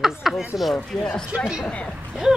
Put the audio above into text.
Close enough. Yeah.